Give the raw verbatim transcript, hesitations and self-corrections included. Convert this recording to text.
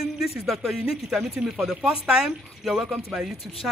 This is Doctor Unique. If you're meeting me for the first time, you're welcome to my YouTube channel.